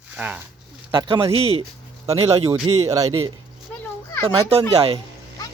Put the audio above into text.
ตัดเข้ามาที่ตอนนี้เราอยู่ที่อะไรดิ ไม่รู้ค่ะ ต้นไม้ต้นใหญ่